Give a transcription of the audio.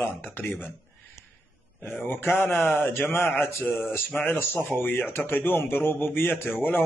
تقريبا. وكان جماعة إسماعيل الصفوي يعتقدون بربوبيته، وله.